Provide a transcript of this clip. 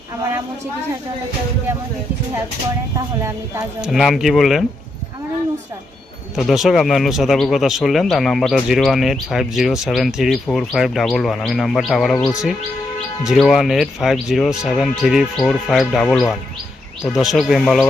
আমার আম্মু চিকিৎসার জন্য কেউ যদি আমাকে কিছু হেল্প করে, তাহলে আমি তার জন্য। নাম কি বললেন? আমার নাম নুসরাত। তো দর্শক, আপনার নুসরাত আপুর কথা শুনলেন। তার নাম্বারটা 01850734511। আমি নাম্বারটা আবারও বলছি, 01850734511। তো দর্শক, প্রেম ভালোবাসা।